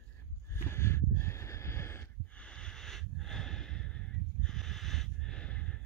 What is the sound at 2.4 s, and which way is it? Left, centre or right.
Snort, centre.